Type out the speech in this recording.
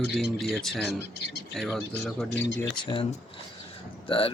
ডিম দিয়েছেন, এই ভদ্রলোকও ডিম দিয়েছেন। তার।